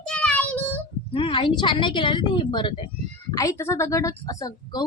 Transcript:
आईने छान नाही केलं रे, ते हे भरत आहे. आई तसा दगड असं.